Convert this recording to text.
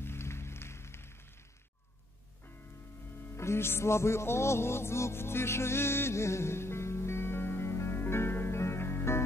Лишь слабый отзвук в тишине.